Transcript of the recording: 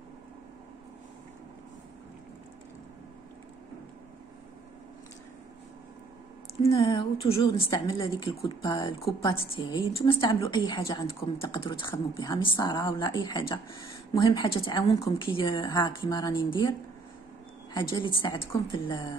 و toujours نستعمل هذيك ال coupe-pâte تاعي. نتوما استعملوا اي حاجة عندكم تقدروا تخدموا بها، مسطرة ولا اي حاجة، المهم حاجة تعاونكم كي ها كيما راني ندير، حاجة اللي تساعدكم في.